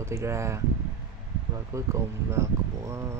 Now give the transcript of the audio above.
Tira và cuối cùng là của.